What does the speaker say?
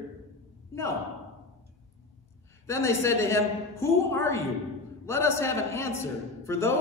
No. Then they said to him, "Who are you? Let us have an answer, for those